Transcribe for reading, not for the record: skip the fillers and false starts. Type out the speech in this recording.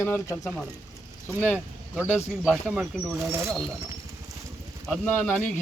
ಏನಾದ್ರು ಕೆಲಸ ಮಾಡಬೇಕು. ಸುಮ್ಮನೆ ದೊಡ್ಡ ಹೆಸ್ರಿಗೆ ಭಾಷಣ ಮಾಡ್ಕೊಂಡು ಓಡಾಡೋರು ಅಲ್ಲ ನಾವು. ಅದನ್ನ ನಾನೀಗ.